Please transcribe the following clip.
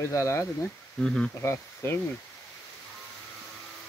Coisa arada, né? Uhum. Ração.